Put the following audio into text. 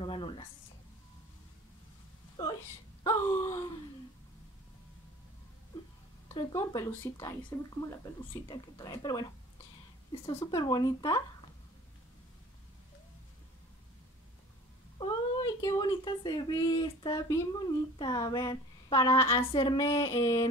Robarlas. Ay. Oh. Trae como pelucita, ahí se ve como la pelucita que trae, pero bueno, está súper bonita. ¡Ay, qué bonita se ve! Está bien bonita, vean. Para hacerme